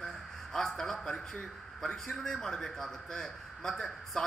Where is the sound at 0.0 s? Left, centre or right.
Centre.